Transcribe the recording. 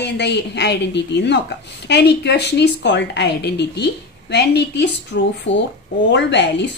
എന്താ identity എന്ന് നോക്കാം. An equation is called identity when it is true for all values.